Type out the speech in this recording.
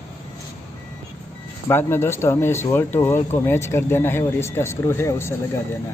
बाद में दोस्तों हमें इस whole to whole को मैच कर देना है और इसका स्क्रू है उसे लगा देना है।